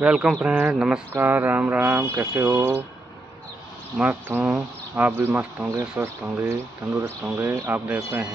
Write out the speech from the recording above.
Welcome friend, नमस्कार, राम राम। कैसे हो? मस्त हूँ, आप भी मस्त होंगे, स्वस्थ होंगे, तंदुरुस्त होंगे। आप देख रहे हैं।